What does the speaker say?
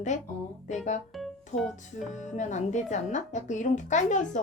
어. 내가 더 주면 안 되지 않나? 약간 이런 게 깔려 있어.